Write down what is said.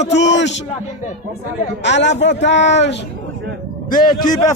Touche à l'avantage de l'équipe.